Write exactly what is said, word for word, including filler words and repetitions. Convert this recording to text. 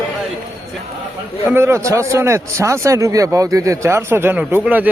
તો મિત્રો, છસો ને છાસઠ રૂપિયા ભાવ થયો છે. ચારસો છન્નું ટુકડા છે.